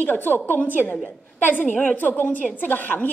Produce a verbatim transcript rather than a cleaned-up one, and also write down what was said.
一个做弓箭的人，但是你认为做弓箭这个行业。